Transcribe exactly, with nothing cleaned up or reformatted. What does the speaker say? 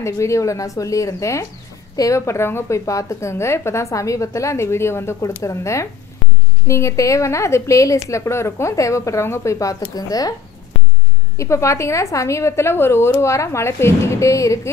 அந்த வீடியோவில் நான் சொல்லியிருந்தேன். தேவைப்படுறவங்க போய் பார்த்துக்குங்க. இப்போ தான் சமீபத்தில் அந்த வீடியோ வந்து கொடுத்துருந்தேன். நீங்கள் தேவைன்னா அது பிளேலிஸ்ட்டில் கூட இருக்கும், தேவைப்படுறவங்க போய் பார்த்துக்குங்க. இப்போ பார்த்தீங்கன்னா சமீபத்தில் ஒரு ஒரு வாரம் மழை பெஞ்சிக்கிட்டே இருக்குது.